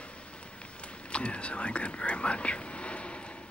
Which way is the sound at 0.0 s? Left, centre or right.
Left.